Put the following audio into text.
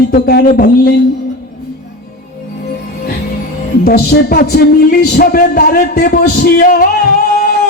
তোকার বললেন, দশে পাঁচে মিলি সবে দাঁড়েতে বসিয়া।